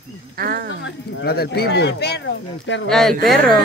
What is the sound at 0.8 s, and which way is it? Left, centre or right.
Speech, left.